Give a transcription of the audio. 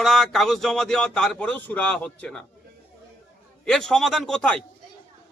কাগজ জমা দেওয়া, তারপরেও সুরাহা হচ্ছে না। এর সমাধান কোথায়?